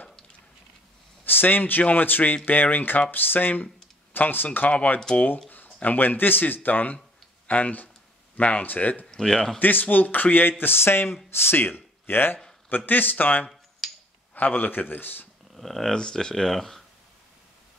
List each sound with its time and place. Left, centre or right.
1.2 s speech: left
4.6 s speech: left
9.1 s a man's voice: centre
9.6 s speech: left
10.6 s speech: left
12.6 s speech: left
13.8 s finger snapping: centre
14.3 s a man's voice: left
15.5 s speech: centre
15.9 s speech: centre